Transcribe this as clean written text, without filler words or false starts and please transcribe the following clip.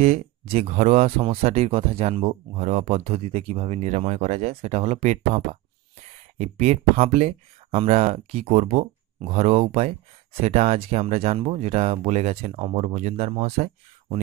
যে ঘরোয়া সমস্যাটির কথা জানবো, ঘরোয়া পদ্ধতিতে কিভাবে নিরাময় করা যায়, সেটা হলো পেট ফাঁপা। এই পেট ফাঁপলে আমরা কি করব ঘরোয়া উপায়ে, সেটা আজকে আমরা জানবো, যেটা বলে গেছেন অমর মজুমদার মহাশয়। উনি।